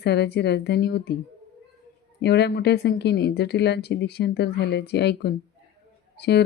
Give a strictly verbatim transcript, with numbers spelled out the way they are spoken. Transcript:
साराची राजधानी होती. एवढ्या मोठ्या संख्येने जटिलांचे दीक्षांतर झाल्याचे ऐकून शहर.